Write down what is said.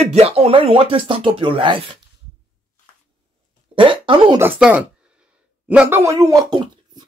Their own, now you want to start up your life? Eh? I don't understand. Now that one you want come.